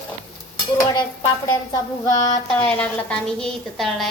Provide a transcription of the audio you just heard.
कुरवड्या पापड्यांचा भुगा तळायला लागला तर आम्ही हे इथं तळलाय.